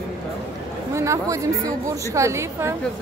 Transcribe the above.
Мы находимся у Бурдж-Халифа.